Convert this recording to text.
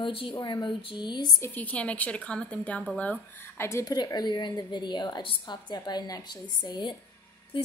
Emoji or emojis. If you can, make sure to comment them down below. I did put it earlier in the video. I just popped it up. I didn't actually say it. Please.